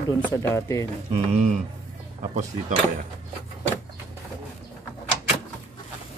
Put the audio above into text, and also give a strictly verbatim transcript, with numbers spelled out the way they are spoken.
Doon sa dati. No? Mm. Tapos dito kuya.